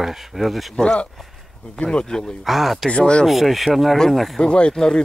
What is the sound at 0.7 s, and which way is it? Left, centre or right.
Speech, centre.